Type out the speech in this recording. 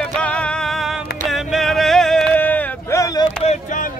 गम में मेरे दिल पे चल।